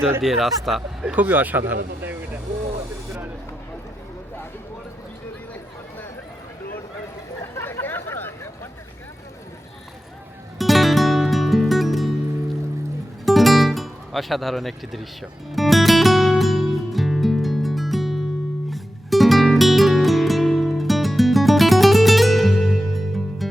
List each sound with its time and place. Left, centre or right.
0.2 s speech: centre
1.1 s speech: right
7.5 s a sound: left
10.6 s music: centre
13.2 s music: centre